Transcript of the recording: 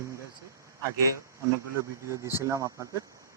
গাছের আগে অনেকগুলো ভিডিও দিয়েছিলাম আপনাদের।